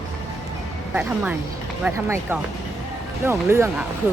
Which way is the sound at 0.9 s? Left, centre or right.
Centre.